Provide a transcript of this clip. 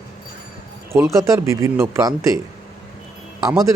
কলকাতার বিভিন্ন প্রান্তে আমাদের।